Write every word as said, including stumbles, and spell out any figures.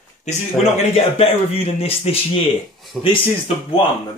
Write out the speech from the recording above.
This is, we're not going to get a better review than this this year. This is the one.